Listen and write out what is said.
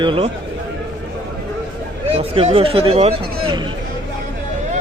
হলো। আজকে বৃহস্পতিবার।